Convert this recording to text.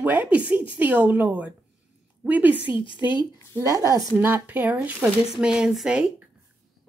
I beseech thee, O Lord, we beseech thee, let us not perish for this man's sake.